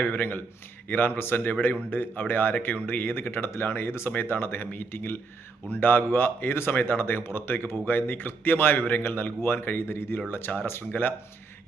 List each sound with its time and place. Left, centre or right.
0.0 s speech: left